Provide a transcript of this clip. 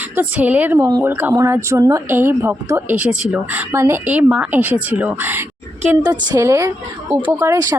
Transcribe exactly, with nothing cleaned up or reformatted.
তো ছেলের মঙ্গল কামনার জন্য এই ভক্ত এসেছিল, মানে এই মা এসেছিল, কিন্তু ছেলের উপকারের সাথে।